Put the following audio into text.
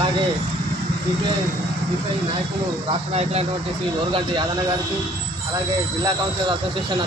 అలాగే సిపిఐ నాయకులు, రాష్ట్ర నాయకులైనటువంటి శ్రీ ఓరుగంటి యాదన్న గారికి, అలాగే జిల్లా కౌన్సిలర్ అసోసియేషన్.